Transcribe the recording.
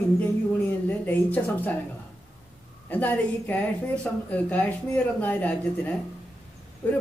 Indian യൂണിയനിൽ ലയിച്ച സംസ്ഥാനങ്ങളാണ്. എന്നാൽ ഈ കാശ്മീർ എന്ന രാജ്യത്തിന് ഒരു